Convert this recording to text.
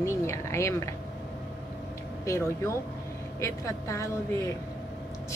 Niña, la hembra. Pero yo he tratado de